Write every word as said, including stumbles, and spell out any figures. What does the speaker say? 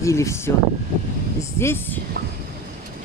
Или все. Здесь.